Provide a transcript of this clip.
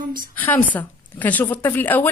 5. كنشوفوا الطفل الأول.